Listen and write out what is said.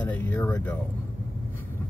A year ago.